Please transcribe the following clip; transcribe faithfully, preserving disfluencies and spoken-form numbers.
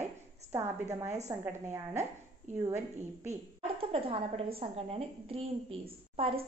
സ്ഥാപിതമായ സംഘടനയാണ് U N E P. അടുത്ത പ്രധാനപ്പെട്ട ഒരു സംഘടനയാണ് ഗ്രീൻ പീസ്. പരിസ്ഥിതി.